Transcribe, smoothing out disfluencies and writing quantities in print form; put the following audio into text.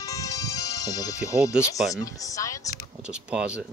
And then if you hold this button, I'll just pause it.